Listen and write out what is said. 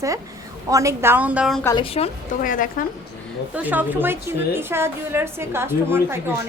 অনেক দারুণ দারুণ কালেকশন। তো ভাইয়া দেখান। তো সব সময় কিন্তু তিশা জুয়েলার্সে কাস্টমার থাকে অনেক।